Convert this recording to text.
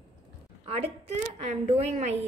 அடுத்து I am doing my